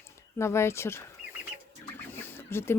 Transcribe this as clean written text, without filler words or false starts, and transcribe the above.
На вечір. Вже.